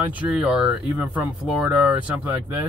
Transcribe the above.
Country or even from Florida or something like this.